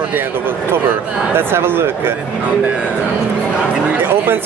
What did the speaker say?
The end of October. Let's have a look. It opens.